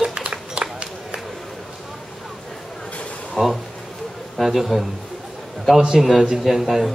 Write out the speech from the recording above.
好，那就很高兴呢，今天在。